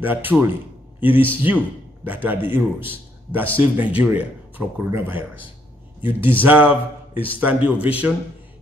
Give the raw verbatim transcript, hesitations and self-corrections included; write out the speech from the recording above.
That truly it is you that are the heroes that saved Nigeria from coronavirus. You deserve a standing ovation.